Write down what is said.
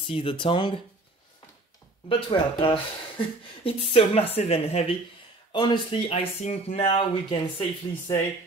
See the tongue. But well, it's so massive and heavy. Honestly, I think now we can safely say